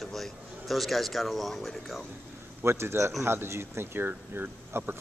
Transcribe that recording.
Those guys got a long way to go. How did you think your upper